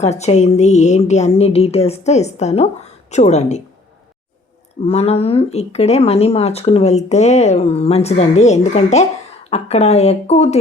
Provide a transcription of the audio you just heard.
ఖర్చు అయింది ఏంటి అన్ని డీటెయిల్స్తో ఇస్తాను, చూడండి. మనం ఇక్కడే మనీ మార్చుకుని వెళ్తే మంచిదండి, ఎందుకంటే అక్కడ ఎక్కువ.